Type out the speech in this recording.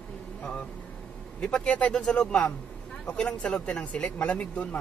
Oo. Lipat kaya tayo doon sa loob, ma'am. Okay lang sa loob tayo ng Select. Malamig doon, ma'am.